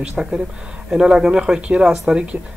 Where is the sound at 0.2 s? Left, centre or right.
Centre.